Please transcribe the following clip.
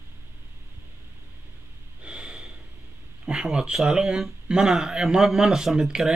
Waxa waa tusaale uun, mana submit.